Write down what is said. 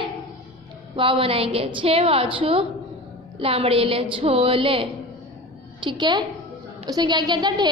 वाव बनाएंगे, छे वाव छू लामड़ी ले छोले, ठीक है। उसने क्या किया था?